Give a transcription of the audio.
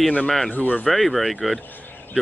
And the man, who were very, very good.